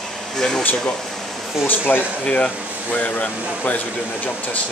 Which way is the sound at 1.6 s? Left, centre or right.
Left.